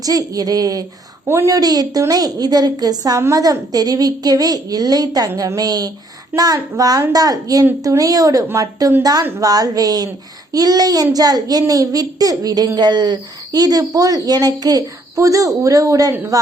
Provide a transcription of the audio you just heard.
இரு. உன்னுடைய துணை இதற்கு சம்மதம் தெரிவிக்கவே இல்லை தங்கமே. நான் வாழ்ந்தால் என் துணையோடு மட்டும்தான் வாழ்வேன். இல்லை என்றால் என்னை விட்டு விடுங்கள். இதுபோல் எனக்கு புது உறவுடன்.